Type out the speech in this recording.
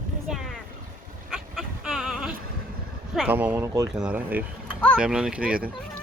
Güzel. Tamam, onu koy kenara Eyüp. Cemre'ninkini getir.